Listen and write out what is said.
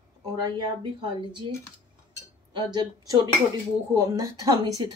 और आइए आप भी खा लीजिए। और जब छोटी छोटी भूख हो हमने तो हम इसी।